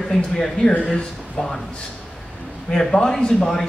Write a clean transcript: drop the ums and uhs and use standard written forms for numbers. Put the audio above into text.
Things we have here is bodies. We have bodies and bodies.